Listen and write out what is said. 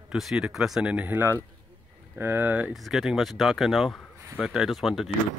to see the crescent and the Hilaal. It is getting much darker now, but I just wanted you